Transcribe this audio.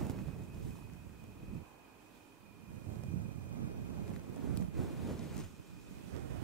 (no speech)